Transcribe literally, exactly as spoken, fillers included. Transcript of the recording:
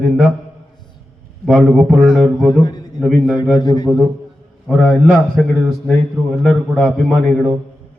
ಬಾಲು ಗೋಪಾಲಣ್ಣ ಇರ್ಬೋದು, ನವೀನ್ ನಾಗರಾಜ್ ಇರ್ಬೋದು, ಅವರ ಎಲ್ಲ ಸಂಘಟನೆ ಸ್ನೇಹಿತರು ಎಲ್ಲರೂ ಕೂಡ ಅಭಿಮಾನಿಗಳು.